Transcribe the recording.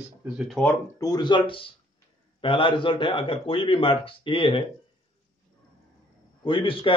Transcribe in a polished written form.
Is theorem, two results. पहला result है, अगर कोई भी मैट्रिक्स ए है, कोई भी स्क्वायर।